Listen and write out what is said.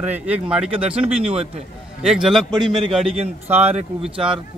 रहे, एक माड़ी के दर्शन भी नहीं हुए थे। एक झलक पड़ी मेरी गाड़ी के, सारे कुविचार।